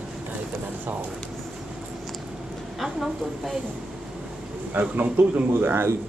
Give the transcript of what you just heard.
ហើយក៏បានសង អត់ក្នុងទូចពេក។ អាវក្នុងទូចឬមួយក៏អាវ?